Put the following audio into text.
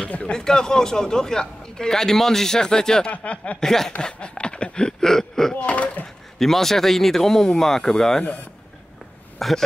Dit kan gewoon zo, toch? Ja. Kijk, die man die zegt dat je... Die man zegt dat je niet rommel moet maken, Brian.